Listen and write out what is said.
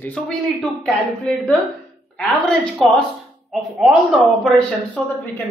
So we need to calculate the average cost of all the operations so that we can